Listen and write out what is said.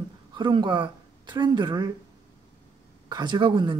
흐름과 트렌드를 가져가고 있는.